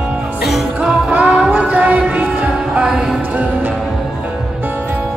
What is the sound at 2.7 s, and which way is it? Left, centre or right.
Music, centre.